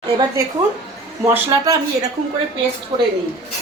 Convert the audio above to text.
এবার দেখুন মশলাটা আমি এরকম করে পেস্ট করে নিই।